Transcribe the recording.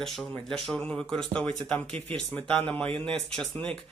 Для шаурми. Для шаурми використовується там кефір, сметана, майонез, часник.